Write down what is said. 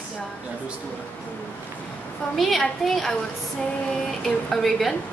Yeah, those two. For me, I think I would say Arabian.